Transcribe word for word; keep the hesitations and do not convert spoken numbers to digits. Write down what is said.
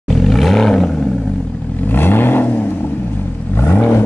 (no speech)